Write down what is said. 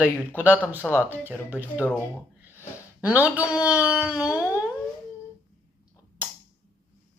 Дають, куди там салати ті робити в дорогу? Ну, думаю, ну.